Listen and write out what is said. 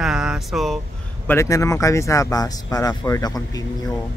So, balik na naman kami sa bus para for the continue.